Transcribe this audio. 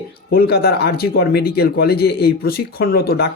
কলকাতার আরজিকর মেডিকেল কলেজে এই প্রশিক্ষণরত।